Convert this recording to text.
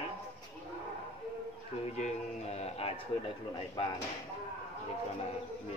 គឺយើងអាចធ្វើដោយខ្លួនឯងបានយើងគ្រាន់តែមាន។